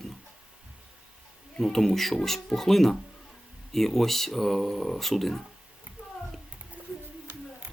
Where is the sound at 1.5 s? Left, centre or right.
Centre.